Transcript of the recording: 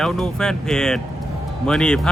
วนูแฟนเพจ เมื่อนี้พา